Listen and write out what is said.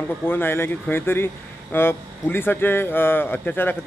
आमकां कळून आयलें की खंय तरी पुलिसाचे अत्याचारा खातीर.